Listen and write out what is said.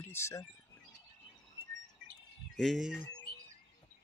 47. Hey.